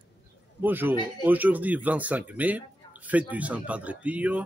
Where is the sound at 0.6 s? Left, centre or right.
Centre.